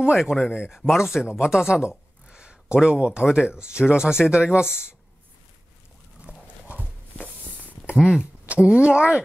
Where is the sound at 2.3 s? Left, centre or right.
Centre.